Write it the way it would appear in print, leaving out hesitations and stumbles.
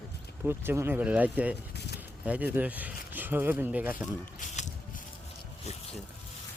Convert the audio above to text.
ফুটছে মনে হয় রাইতে রাইতে তো সয়াবিন বেগ আছে না ফুটছে।